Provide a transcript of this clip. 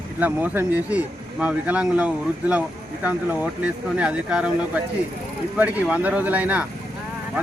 ఇట్లా మోసం చేసి మా వికలాంగుల, వృద్ధుల, వితంతుల ఓట్లు వేసుకొని అధికారంలోకి వచ్చి ఇప్పటికీ 100 రోజులైనా.